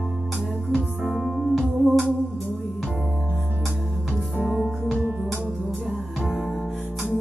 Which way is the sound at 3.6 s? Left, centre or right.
Centre.